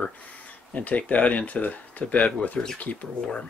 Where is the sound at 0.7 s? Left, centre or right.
Left.